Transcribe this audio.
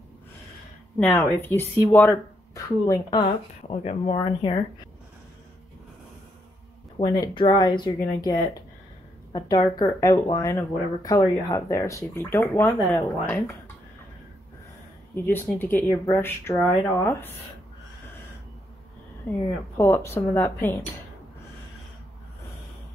Now, if you see water pooling up, I'll get more on here. When it dries, you're gonna get a darker outline of whatever color you have there. So if you don't want that outline, you just need to get your brush dried off. And you're gonna pull up some of that paint.